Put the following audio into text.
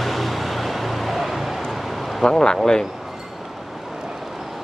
Vắng lặng liền.